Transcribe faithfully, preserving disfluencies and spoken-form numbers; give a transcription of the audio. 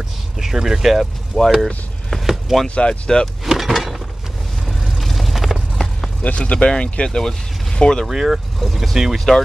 Distributor cap, wires, one side step. This is the bearing kit that was for the rear. As you can see, we started.